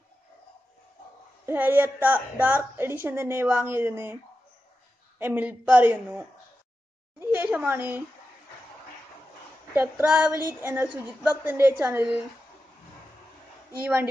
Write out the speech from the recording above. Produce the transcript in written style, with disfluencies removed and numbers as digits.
Harrier dark edition തന്നെ വാങ്ങിയതെന്ന് എമിൽ പറയുന്നു. അതിനുശേഷമാണ് ടെക് ട്രാവലിറ്റ് എന്ന സുജിത് ഭക്തന്റെ ചാനലിൽ ഈ വണ്ടി.